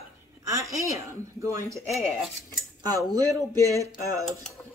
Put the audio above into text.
I am going to add a little bit of